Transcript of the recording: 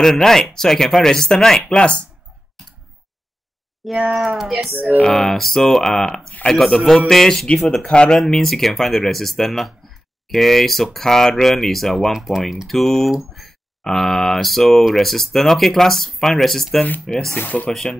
Right? So I can find resistance, right, class? Yeah. Yes, sir. So I got the voltage, give her the current, means you can find the resistance lah. Okay, so current is 1.2. So resistance. Okay, class, find resistance. Yeah, simple question.